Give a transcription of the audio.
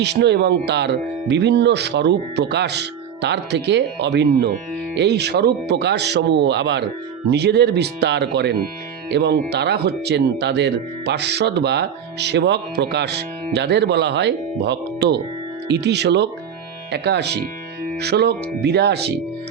কৃষ্ণ এবং তার বিভিন্ন স্বরূপ প্রকাশ তার থেকে অভিন্ন। এই স্বরূপ প্রকাশসমূহ আবার নিজেদের বিস্তার করেন এবং তারা হচ্ছেন তাদের পার্ষদ বা সেবক প্রকাশ, যাদের বলা হয় ভক্ত। ইতি শ্লোক 81। শ্লোক 82।